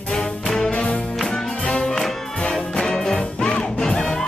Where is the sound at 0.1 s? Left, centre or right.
Centre.